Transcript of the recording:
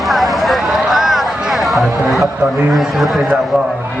ครับตอนนี้ศิลปินเราก็